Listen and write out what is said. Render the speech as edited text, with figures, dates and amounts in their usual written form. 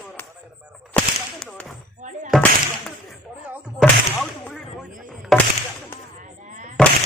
அவுத்து போட்டு. அவுத்து.